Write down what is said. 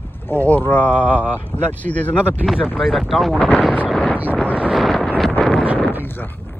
Or let's see, there's another pizza place. I don't want a pizza, but these boys want some pizza.